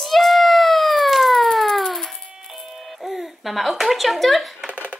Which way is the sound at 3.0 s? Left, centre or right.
Centre.